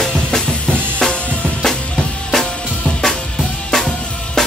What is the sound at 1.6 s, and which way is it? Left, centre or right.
Drum kit, centre.